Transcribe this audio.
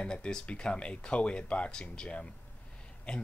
That this become a co-ed boxing gym. And